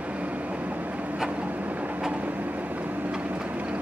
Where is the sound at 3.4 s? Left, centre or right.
Right.